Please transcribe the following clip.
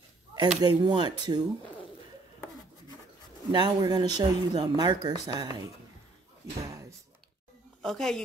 as they want to. Now we're going to show you the marker side, you guys. Okay, you